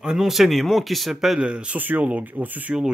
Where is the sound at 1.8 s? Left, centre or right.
Right.